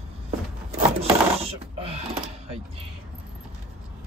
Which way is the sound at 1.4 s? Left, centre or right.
Right.